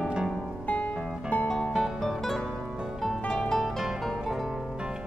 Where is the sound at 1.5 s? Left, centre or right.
Centre.